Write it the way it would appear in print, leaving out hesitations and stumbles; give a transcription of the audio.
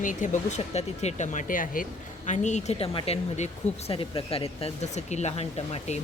तुम्ही इथे बघू शकता, तिथे टमाटे आहेत आणि इथे टमाट्यांमध्ये खूप सारे प्रकार येतात, जसं की लहान टमाटे.